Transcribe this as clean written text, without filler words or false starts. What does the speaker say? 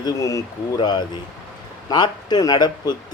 எதுவும் கூறாதே. நாட்டு நடப்பு.